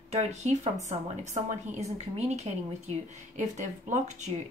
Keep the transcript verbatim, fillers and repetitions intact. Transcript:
don't hear from someone, if someone here isn't communicating with you, if they've blocked you,